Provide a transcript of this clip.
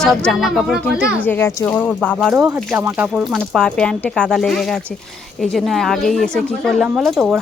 সব জামা কাপড় কিন্তু ভিজে গেছে, ওর বাবারও জামা কাপড় মানে প্যান্টে কাদা লেগে গেছে। এই জন্য আগেই এসে কী করলাম বলো তো, ওর।